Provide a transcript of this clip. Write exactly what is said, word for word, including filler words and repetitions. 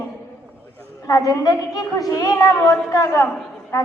ना जिंदगी की खुशी, ना मौत का गम, ना।